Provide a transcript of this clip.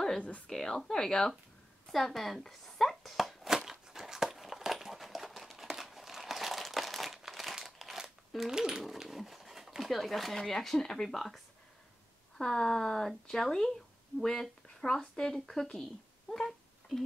Where is the scale? There we go. Seventh set. Ooh. I feel like that's my reaction every box. Jelly with frosted cookie. Okay.